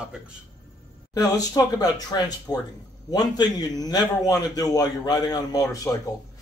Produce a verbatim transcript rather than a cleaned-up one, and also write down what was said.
Topics. Now let's talk about transporting. One thing you never want to do while you're riding on a motorcycle.